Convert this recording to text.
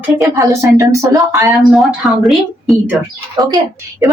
থেকে ভালো সেন্টেন্স হলো "I am not hungry either." Okay. এবার।